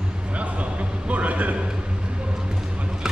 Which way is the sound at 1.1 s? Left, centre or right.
Right.